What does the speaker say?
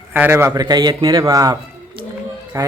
अरे बापरे, काही येत नाही रे बाप. काय.